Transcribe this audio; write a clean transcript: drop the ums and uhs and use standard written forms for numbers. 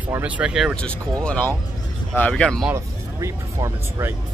Performance right here, which is cool and all. We got a Model 3 Performance right